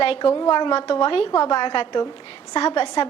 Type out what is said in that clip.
Assalamualaikum warahmatullahi wabarakatuh. Sahabat-sahabat.